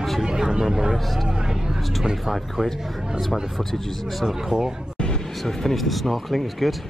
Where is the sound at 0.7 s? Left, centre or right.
Centre.